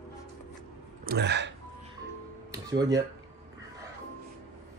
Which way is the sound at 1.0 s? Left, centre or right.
Right.